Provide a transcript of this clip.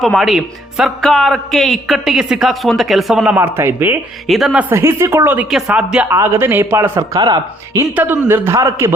ಮಾಡಿ ಸರ್ಕಾರಕ್ಕೆ ಇಕ್ಕಟ್ಟಿಗೆ ಸಿಕ್ಕಾಕ್ಸುವಂತ ಕೆಲಸವನ್ನ ಮಾಡ್ತಾ ಇದ್ವಿ. ಇದನ್ನ ಸಹಿಸಿಕೊಳ್ಳೋದಿಕ್ಕೆ ಸಾಧ್ಯ ಆಗದೆ ನೇಪಾಳ ಸರ್ಕಾರ ಇಂಥದ್ದೊಂದು ನಿರ್ಧಾರಕ್ಕೆ.